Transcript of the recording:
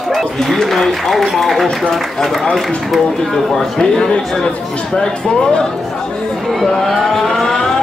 Dat we hiermee allemaal, Oscar, hebben uitgesproken de waardering en het respect voor...